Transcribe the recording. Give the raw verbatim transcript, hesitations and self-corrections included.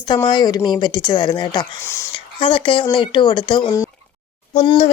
വ്യത്യസ്തമായ ഒരു മീൻ പറ്റിച്ചതായിരുന്നു കേട്ടോ. അതൊക്കെ ഒന്ന് ഇട്ട് കൊടുത്ത് ഒന്ന് ഒന്ന്.